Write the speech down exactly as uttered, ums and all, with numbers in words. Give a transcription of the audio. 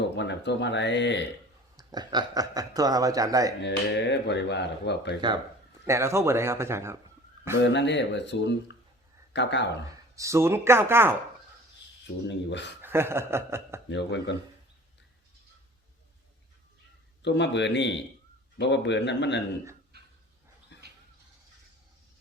คมันน่ะโทรมาได้ โทรหาพระอาจารย์ได้ เออบริวารหรอกว่าไป ครับเนี่ยเราโทรเบอร์ไหนครับพระอาจารย์ครับ เบอร์นั่นเด้เบอร์ศูนย์เก้าเก้า ศูนย์เก้าเก้า ศูนย์หนึ่งอยู่วะ เดี๋ยวเบิ่งก่อนโทรมาเบอร์นี่บอกว่าเบอร์นั้นมันนั่น